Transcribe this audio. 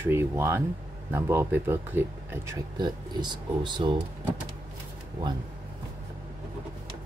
3, 1. Number of paper clip attracted is also 1.